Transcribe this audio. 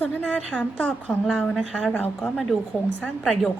สนทนาถามตอบของเรานะคะ เราก็มาดูโครงสร้างประโยค